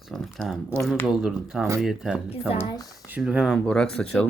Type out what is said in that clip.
Sonra tamam. Onu doldurdum. Tamam, o yeterli. Güzel. Tamam. Şimdi hemen boraks açalım.